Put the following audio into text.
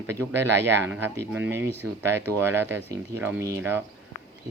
ประยุกต์ได้หลายอย่างนะครับมันไม่มีสูตรตายตัวแล้วแต่สิ่งที่เรามีแล้ว